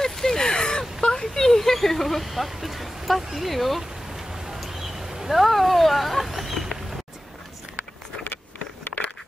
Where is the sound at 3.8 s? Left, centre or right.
Centre.